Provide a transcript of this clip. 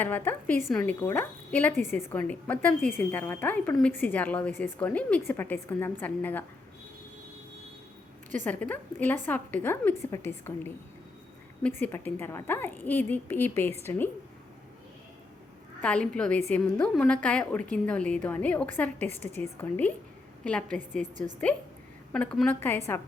తర్వాత పీస్ నుండి కూడా ఇలా తీసేసుకోండి. మొత్తం తీసిన తర్వాత ఇప్పుడు మిక్సీ జార్లో వేసేసుకొని మిక్సీ పట్టేసుకుందాం సన్నగా. చూసారు కదా, ఇలా సాఫ్ట్గా మిక్సీ పట్టేసుకోండి. మిక్సీ పట్టిన తర్వాత ఈ పేస్ట్ని తాలింపులో వేసే ముందు మునక్కాయ ఉడికిందో లేదో అని ఒకసారి టెస్ట్ చేసుకోండి. ఇలా ప్రెస్ చేసి చూస్తే మనకు మునక్కాయ సాఫ్ట్.